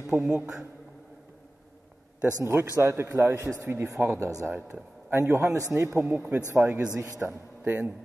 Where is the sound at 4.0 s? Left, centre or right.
Right.